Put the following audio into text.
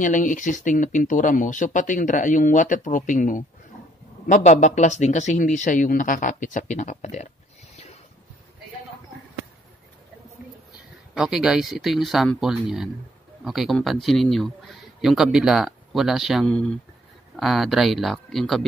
Niya lang yung existing na pintura mo. So pati yung waterproofing mo, mababaklas din kasi hindi siya yung nakakapit sa pinakapader. Okay guys, ito yung sample niyan. Okay, kung pansinin niyo, yung kabila wala siyang dry lock. Yung kabila